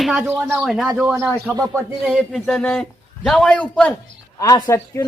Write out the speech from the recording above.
ના જોવાના હોય, ના જોવાના હોય, ખબર પડતી નહીં એટલી તને. જાઓ અહીં ઉપર. આ સત્ય.